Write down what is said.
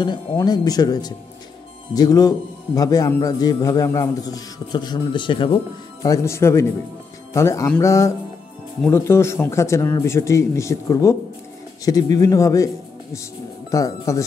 অনেক বিষয় রয়েছে যেগুলো যেভাবে আমরা আমাদের ছোটো সোনাদের শেখাবো তারা কিন্তু সেভাবেই নেবে। তাহলে আমরা মূলত সংখ্যা চেনানোর বিষয়টি নিশ্চিত করব, সেটি বিভিন্নভাবে তাদের।